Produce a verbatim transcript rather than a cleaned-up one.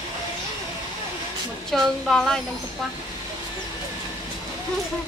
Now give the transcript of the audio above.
មួយជើងដល់ហើយនឹងទៅប៉ះ។